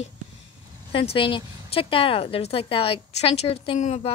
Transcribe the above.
Pennsylvania. Check that out. There's like that like trencher thing.